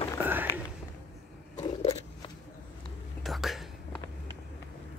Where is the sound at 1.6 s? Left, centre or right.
Left.